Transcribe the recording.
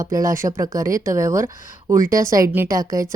आपल्याला अशा प्रकारे तव्यावर उलट्या साईडने टाकायचं.